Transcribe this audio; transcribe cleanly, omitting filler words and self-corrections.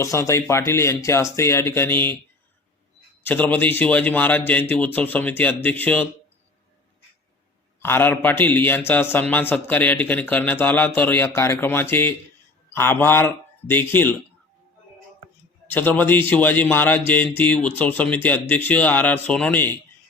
ज्योत्स्नाताई पाटील यांच्या हस्ते या ठिकाणी छत्रपती शिवाजी महाराज जयंती उत्सव समिती अध्यक्ष आर. आर. पाटील यांचा सन्मान सत्कार या ठिकाणी करण्यात आला. तर या कार्यक्रमाचे आभार देखील छत्रपती शिवाजी महाराज जयंती उत्सव समिती अध्यक्ष आर. आर. सोनवणे.